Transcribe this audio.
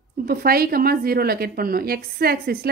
இப்போ 5, 0 லொக்கேட் பண்ணணும். எக்ஸ் ஆக்சிஸில்.